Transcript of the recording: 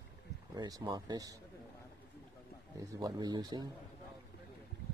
Very small fish. This is what we're using.